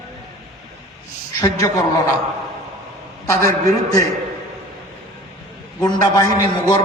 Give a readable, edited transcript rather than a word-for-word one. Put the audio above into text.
সহ্য করল না। তাদের বিরুদ্ধে গুন্ডা বাহিনী মুগর।